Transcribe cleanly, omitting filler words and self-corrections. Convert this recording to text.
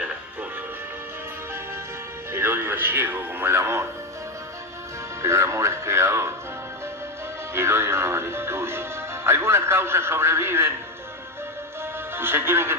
Las cosas. El odio es ciego como el amor, pero el amor es creador y el odio nos destruye. Algunas causas sobreviven y se tienen que